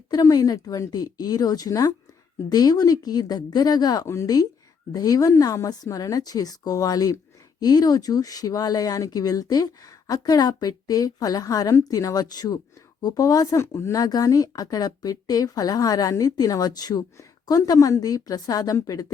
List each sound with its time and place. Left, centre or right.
0.1 s speech: left
4.0 s speech: left
4.9 s speech: left